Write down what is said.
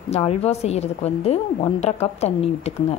இந்த அல்வா செய்கிறதுக்கு வந்து 1.5 கப் தண்ணி விட்டுக்குங்க.